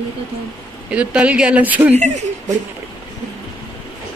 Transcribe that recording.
ये तो तल गया लहसुन।